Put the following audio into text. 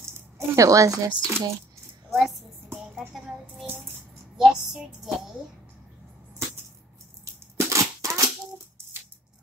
It was yesterday. It was yesterday. I got the mood ring yesterday.